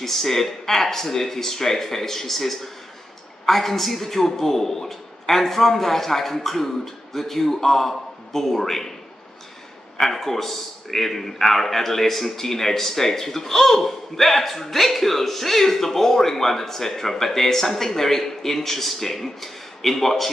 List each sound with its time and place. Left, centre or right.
0.0 s a man's voice: centre
9.9 s a man's voice: centre